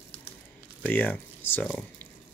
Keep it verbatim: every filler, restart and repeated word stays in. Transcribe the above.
But yeah, so.